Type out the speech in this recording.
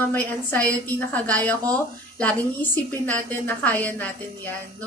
May anxiety na kagaya ko, laging isipin natin na kaya natin yan. No?